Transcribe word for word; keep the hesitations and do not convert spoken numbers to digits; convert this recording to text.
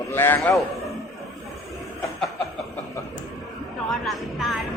ดแรงแล้ว จอหลับตายแล้ว